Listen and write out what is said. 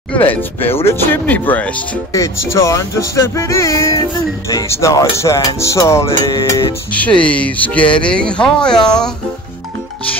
Let's build a chimney breast. It's time to step it in. She's nice and solid. She's getting higher.